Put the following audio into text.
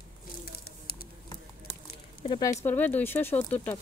এটা প্রাইস পড়বে 270 টাকা।